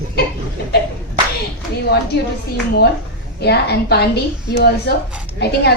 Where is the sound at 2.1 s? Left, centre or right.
Left.